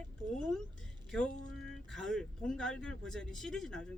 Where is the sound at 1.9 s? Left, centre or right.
Centre.